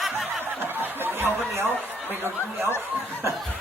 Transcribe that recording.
มันเหนียว มันเหนียว ไม่หลุด มันเหนียว